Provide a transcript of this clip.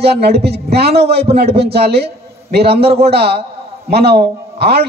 జ్ఞానం వైపు నడిపించాలి. మీరందరూ కూడా మనం ఆల్.